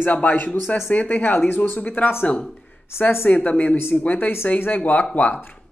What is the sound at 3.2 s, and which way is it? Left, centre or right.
A man's voice, left.